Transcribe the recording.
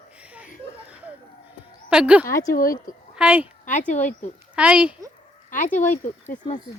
ಪಗ್ಗು. ಆಚೆ ಹೋಯ್ತು. ಹಾಯ್. ಆಚೆ ಹೋಯ್ತು. ಹಾಯ್. ಆಚೆ ಹೋಯ್ತು ಕ್ರಿಸ್ಮಸ್.